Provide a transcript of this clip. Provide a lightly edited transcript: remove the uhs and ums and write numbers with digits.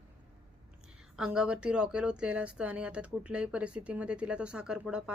अंगावरती रॉकेल ओतलेलं असतं आणि आता कुठल्याही परिस्थितीमध्ये तिला तो साखरपुडा.